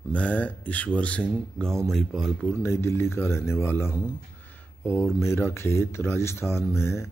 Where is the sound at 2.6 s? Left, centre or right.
Left.